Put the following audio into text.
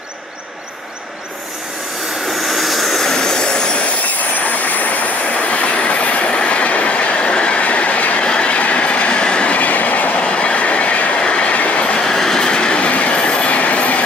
(no speech)